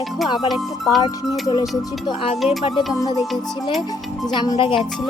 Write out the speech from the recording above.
দেখো আবার একটা পার্ট নিয়ে চলে এসেছি। তো আগের পার্টে তোমরা দেখেছিলে যে আমরা গেছিলাম।